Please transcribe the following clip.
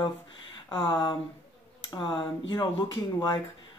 of, you know, looking like